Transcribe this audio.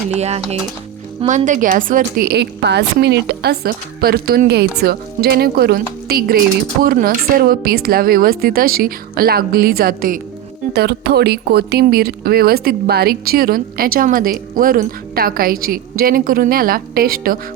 आहे. मंद गॅसवरती एक 5 मिनिट असं परतून घ्यायचं, जेणेकरून ती ग्रेव्ही पूर्ण सर्व पीसला व्यवस्थित अशी लागली जाते. नंतर थोडी कोथिंबीर व्यवस्थित बारीक चिरून याच्यामध्ये वरून टाकायची, जेणेकरून याला टेस्ट.